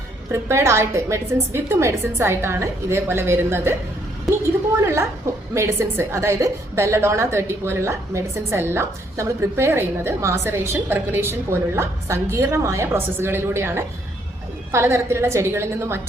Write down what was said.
Prepared ആയിട്ട് medicines വിത്ത് medicines ആയിട്ടാണ് ഇതേപോലെ വരുന്നത്. ഇനി ഇതുപോലുള്ള മെഡിസിൻസ്, അതായത് ബെല്ലഡോണ 30 പോലുള്ള മെഡിസിൻസ് എല്ലാം നമ്മൾ പ്രിപ്പയർ ചെയ്യുന്നത് മാസറേഷൻ, പെർക്കുലേഷൻ പോലുള്ള സങ്കീർണമായ പ്രോസസ്സുകളിലൂടെയാണ്. പലതരത്തിലുള്ള ചെടികളിൽ നിന്നും മറ്റു.